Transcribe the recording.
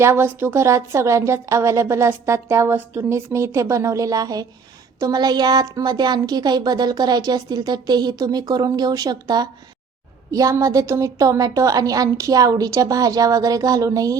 ज्या वस्तू घरात सगळ्यांच्याच अवेलेबल असतात त्या वस्तूंनीच मी इथे बनवलेलं आहे. तुम्हाला यामध्ये आणखी काही बदल करायचे असतील तर तेही तुम्ही करून घेऊ शकता. यामध्ये तुम्ही टोमॅटो आणि आणखी आवडीच्या भाज्या वगैरे घालूनही.